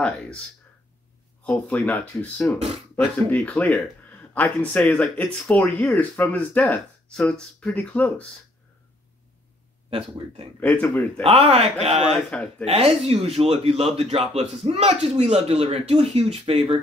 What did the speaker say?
Dies. Hopefully not too soon. But to be clear, I can say it's like it's 4 years from his death, so it's pretty close. That's a weird thing. It's a weird thing. All right, guys. As usual, if you love the Dropocalypse as much as we love delivering, do a huge favor.